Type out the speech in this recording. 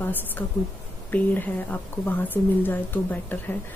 पास इसका कोई पेड़ है, आपको वहाँ से मिल जाए तो बेटर है।